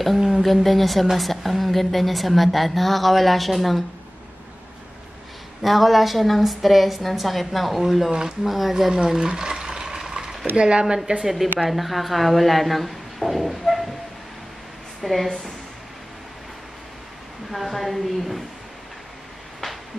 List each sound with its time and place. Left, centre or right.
0.3 s a woman's voice: centre
5.6 s a woman's voice: centre
8.1 s speech: right
8.5 s speech: centre
9.0 s speech: right
9.3 s stir: right
10.5 s speech: right
11.6 s a woman's voice: centre
15.0 s a woman's voice: centre
17.5 s a woman's voice: centre